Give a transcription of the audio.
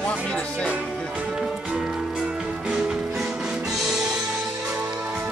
Want me to sing.